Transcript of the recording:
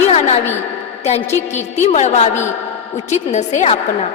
आणावी, त्यांची कीर्ती मळवावी उचित नसे आपणा.